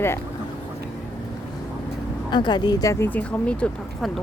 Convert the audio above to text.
แหละ อากาศดีแต่จริงๆเขามีจุดพักผ่อนตรง